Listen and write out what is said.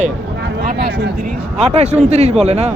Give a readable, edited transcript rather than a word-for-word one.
28 29 বলে না?